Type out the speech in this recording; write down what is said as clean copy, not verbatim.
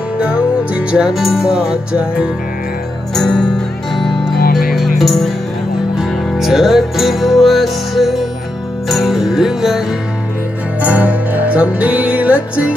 เหงาที่ฉันพอใจ เธอคิดว่าซึ้ง หรือไง ทำดีและทิ้ง